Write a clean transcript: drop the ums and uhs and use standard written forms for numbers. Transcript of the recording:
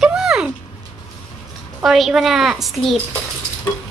Come on. Or you wanna sleep?